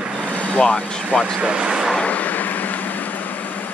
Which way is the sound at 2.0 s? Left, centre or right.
Left.